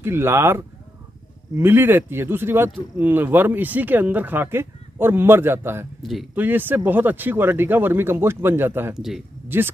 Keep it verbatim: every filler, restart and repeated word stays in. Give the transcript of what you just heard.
की लार मिली रहती है। दूसरी बात, वर्म इसी के अंदर खा के और मर जाता है। जी। तो ये इससे बहुत अच्छी क्वालिटी का वर्मी कंपोस्ट बन जाता है। जी। जिस।